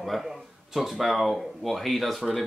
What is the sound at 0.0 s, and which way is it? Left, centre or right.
Speech, centre.